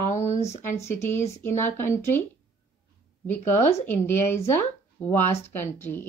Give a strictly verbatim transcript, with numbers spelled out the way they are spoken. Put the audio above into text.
Towns and cities in our country? Because India is a vast country.